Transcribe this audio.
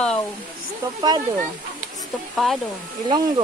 Estofado. Estofado. Ilonggo.